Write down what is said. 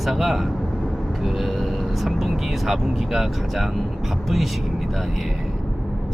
회사가 그 3분기, 4분기가 가장 바쁜 시기입니다. 예.